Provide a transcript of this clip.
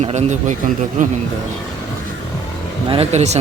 நடந்து போய் கொண்டிருக்கிறோம். இந்த மரக்கறி.